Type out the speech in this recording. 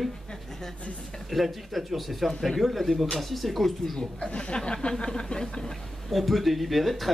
La dictature, c'est ferme ta gueule, la démocratie, c'est cause toujours. On peut délibérer très